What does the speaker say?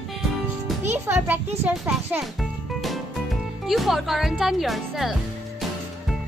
P for practice your fashion. Q for quarantine yourself.